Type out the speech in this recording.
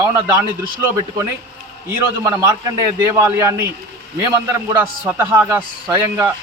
కావున దాన్ని దృష్టిలో పెట్టుకొని ఈరోజు మన మార్కండేయ దేవాలయాన్ని మేమందరం కూడా స్వతహాగా స్వయంగా.